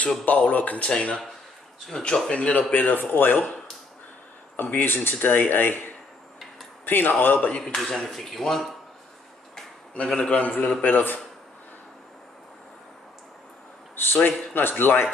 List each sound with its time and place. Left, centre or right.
0.2 s speech: left
0.8 s a man's voice: centre
2.3 s a man's voice: left
2.7 s speech: left
4.6 s speech: left
6.9 s speech: left
7.6 s a man's voice: centre
9.9 s a man's voice: left
13.9 s a man's voice: left